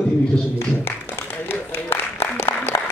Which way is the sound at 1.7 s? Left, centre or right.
Left.